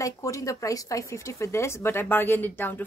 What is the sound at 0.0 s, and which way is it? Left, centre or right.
Speech, left.